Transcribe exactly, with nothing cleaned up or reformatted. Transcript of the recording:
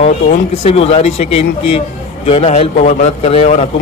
हो, तो उनसे भी गुजारिश है कि इनकी जो है ना हेल्प और मदद करें और।